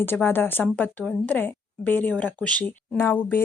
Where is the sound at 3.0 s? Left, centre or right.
Left.